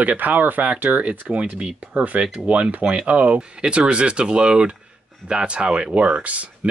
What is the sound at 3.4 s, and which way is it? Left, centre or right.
Speech, right.